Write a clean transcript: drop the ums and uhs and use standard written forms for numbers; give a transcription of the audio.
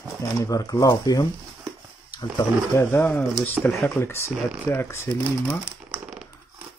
يعني بارك الله فيهم التغليف هذا باش تلحق لك السلعة تاعك سليمة.